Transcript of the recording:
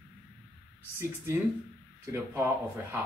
16 to the power of a half.